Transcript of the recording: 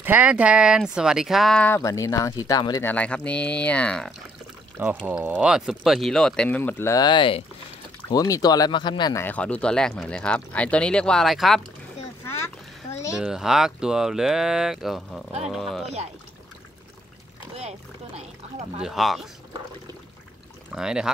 แทนแทนสวัสดีครับ วันนี้น้องชีต้ามาเล่นอะไรครับเนี่ย โอ้โหซุปเปอร์ฮีโร่เต็มไปหมดเลยโหมีตัวอะไรมาครับแม่ไหนขอดูตัวแรกหน่อยเลยครับไอตัวนี้เรียกว่าอะไรครับ The Hulk ตัวเล็ก The Hulk ตัวเล็กโอ้โห แล้วไหนครับตัวใหญ่ ตัวใหญ่ตัวไหน เอาให้ป๊าป๊า The Hulk ไหน The Hulk.